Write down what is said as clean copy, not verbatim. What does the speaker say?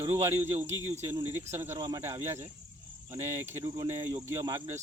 રૂવાડિયું જે ઉગી ગયું છે એનું નિરીક્ષણ કરવા માટે આવ્યા છે અને ખેડૂતોને યોગ્ય માર્ગદર્શન.